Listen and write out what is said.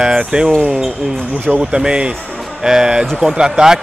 Tem um jogo também de contra-ataque.